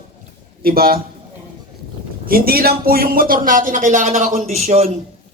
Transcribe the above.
'Di ba? Hindi lang po yung motor natin na kailangan nakakondisyon.